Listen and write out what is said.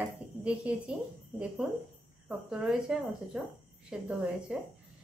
দেখিয়েছি, দেখুন শক্ত রয়েছে অথচ সেদ্ধ হয়েছে।